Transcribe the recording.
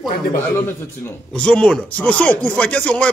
Ozomona siko so okufaki, esi ongo.